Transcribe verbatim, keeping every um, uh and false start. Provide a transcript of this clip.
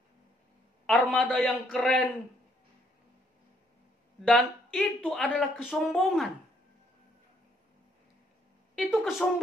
armada yang keren. Dan itu adalah kesombongan. Itu kesombongan.